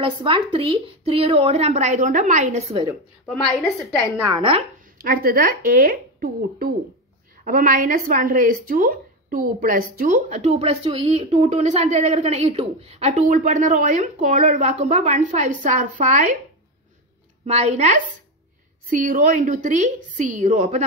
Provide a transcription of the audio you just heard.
Plus 1 3, 3 ഒരു odd number ആയതുകൊണ്ട് minus വരും. അപ്പൊ -10 ആണ്. അടുത്തത് A22. അപ്പൊ -1 raise to 2 plus 2, 2 plus 2. ഈ ടു ടുവിന്റെ സ്ഥാനത്ത് ഏതാ കിടക്കണം? ഈ ടു. ആ ടു ഉൾപ്പെടുന്ന റോയും കോളും ഒഴിവാക്കുമ്പോൾ 1 5 are 5 minus 0 into 3 0. അപ്പൊ.